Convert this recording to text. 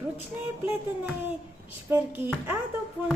Ручне плетене шперки, а.